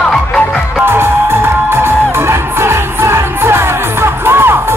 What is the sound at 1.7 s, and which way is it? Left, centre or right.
Music, right.